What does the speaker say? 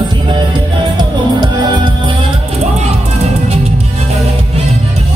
Si me tiene voluntad.